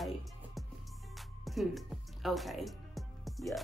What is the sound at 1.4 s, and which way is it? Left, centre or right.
Speech, centre.